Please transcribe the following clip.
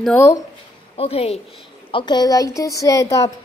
No? Okay, like this setup.